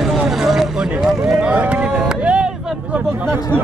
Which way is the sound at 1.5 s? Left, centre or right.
Right.